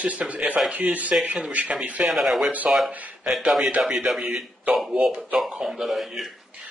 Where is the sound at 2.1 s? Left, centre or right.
Centre.